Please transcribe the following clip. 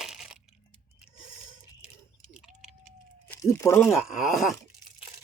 இது புடலங்காய். ஆஹா.